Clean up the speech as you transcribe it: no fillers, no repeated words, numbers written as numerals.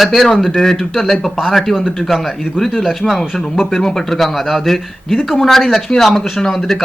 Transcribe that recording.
பேர் வந்துட்டு ட்விட்டர்ல இப்ப பாராட்டி வந்துட்டு இருக்காங்க. இது குறித்து லட்சுமி ராமகிருஷ்ணன் ரொம்ப பெருமைப்பட்டிருக்காங்க. அதாவது இதுக்கு முன்னாடி லட்சுமி ராமகிருஷ்ணனை வந்துட்டு